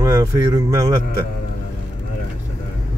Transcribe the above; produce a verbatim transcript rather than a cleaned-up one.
Elférünk mellette?